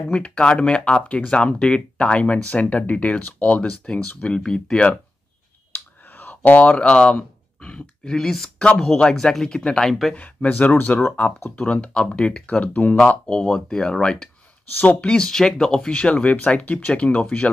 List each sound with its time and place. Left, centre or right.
0.1 s speech: left
5.7 s a sound: left; by 7.2 s centre
7.6 s speech: centre
10.1 s speech: left
11.7 s speech: centre
15.2 s speech: centre